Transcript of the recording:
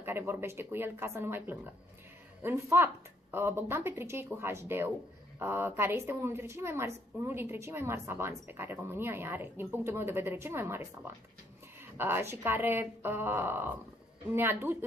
Care vorbește cu el ca să nu mai plângă. În fapt, Bogdan Petriceicu Hasdeu, care este unul dintre cei mai mari savanți pe care România îi are, din punctul meu de vedere cel mai mare savant, și care ne